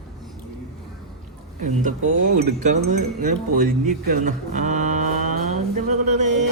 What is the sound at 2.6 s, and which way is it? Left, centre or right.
Speech, centre.